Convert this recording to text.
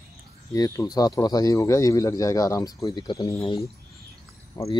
ये तुलसा थोड़ा सा ही हो गया, ये भी लग जाएगा आराम से, कोई दिक्कत नहीं आएगी। और ये।